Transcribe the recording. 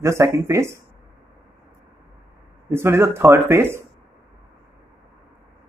The second face. This one is the third face.